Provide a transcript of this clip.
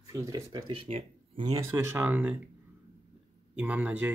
Filtr jest praktycznie niesłyszalny i mam nadzieję,